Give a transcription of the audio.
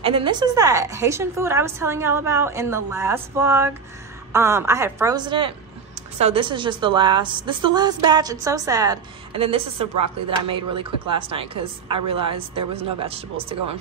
And then this is that Haitian food I was telling y'all about in the last vlog. I had frozen it. So this is just the last, this is the last batch. It's so sad. And then this is some broccoli that I made really quick last night because I realized there was no vegetables to go in.